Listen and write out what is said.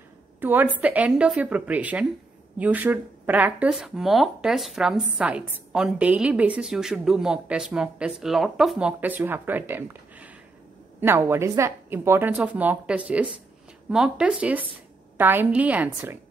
Towards the end of your preparation, you should practice mock tests from sites. On daily basis, you should do mock test, mock test, a lot of mock tests you have to attempt. Now, what is the importance of mock test is, mock test is timely answering.